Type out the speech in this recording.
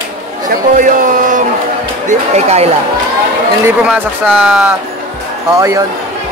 Siya po yung kay Kyla. Hindi pumasok sa... Oo, yun.